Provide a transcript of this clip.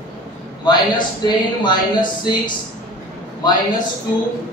Minus 10 minus 6 minus 2.